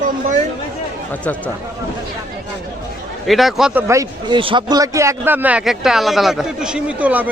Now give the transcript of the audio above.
আচ্ছা আচ্ছা, এটা কত ভাই? এই সবগুলা কি একদম না এক একটা আলাদা আলাদা? একটু সীমিত লাভ।